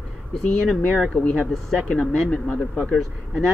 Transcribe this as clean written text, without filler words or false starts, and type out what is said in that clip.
You see, in America, we have the Second Amendment, motherfuckers, and that